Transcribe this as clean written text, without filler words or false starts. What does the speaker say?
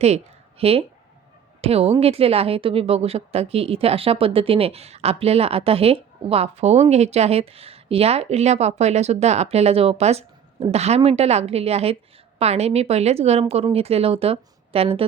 इथे हे ठेवून घेतलेलं आहे. तुम्ही बघू शकता की इथे अशा पद्धतीने आपल्याला आता हे वाफवून घ्यायचे आहेत. या इडल्या वाफवायलासुद्धा आपल्याला जवळपास 10 मिनटं लागलेली आहेत. पाणी मी पहिलेच गरम करून घेतलेलं होतं. त्यानंतर.